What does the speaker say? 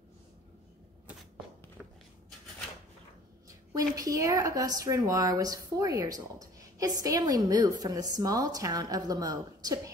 When Pierre-Auguste Renoir was 4 years old, his family moved from the small town of Limoges to